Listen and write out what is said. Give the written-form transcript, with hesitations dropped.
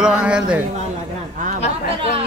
Lo van a hacer de. Ah, va.